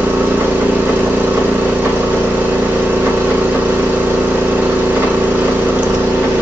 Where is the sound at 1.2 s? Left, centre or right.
Right.